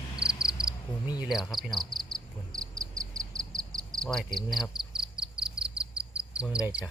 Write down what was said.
กุ้งมีอยู่แล้วครับพี่น้อง พุ่น ลอยเต็มเลยครับ เบิ่งได้จาก